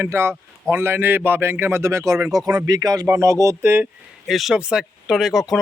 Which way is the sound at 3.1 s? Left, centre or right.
Right.